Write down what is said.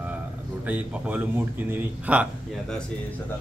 روټۍ پخولو موډ کې نه وي. یا داسې.